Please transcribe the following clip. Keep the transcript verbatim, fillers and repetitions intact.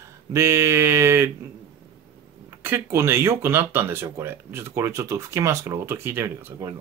で、結構ね、良くなったんですよ、これ。ちょっとこれちょっと吹きますから、音聞いてみてください。これ。